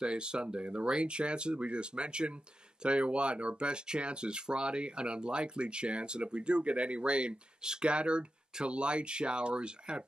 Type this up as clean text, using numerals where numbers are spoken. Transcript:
day Sunday. And the rain chances we just mentioned, tell you what, our best chance is Friday, an unlikely chance. And if we do get any rain, scattered to light showers at